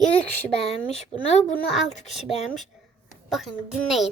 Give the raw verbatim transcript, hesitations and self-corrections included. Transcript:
yedi kişi beğenmiş bunu. Bunu altı kişi beğenmiş. Bakın, dinleyin.